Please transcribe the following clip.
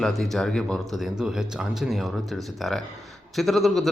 ಮೀಸಲಾತಿ ಜಾರಿಗೆ ಬರುತ್ತದೆ ಎಂದು ಎಚ್. ಆಂಜನೇಯ ಅವರು ತಿಳಿಸಿದ್ದಾರೆ. ಚಿತ್ರದುರ್ಗದಲ್ಲಿ.